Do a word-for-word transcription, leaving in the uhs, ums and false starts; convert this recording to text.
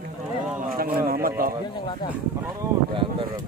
Lantang Mamat tok.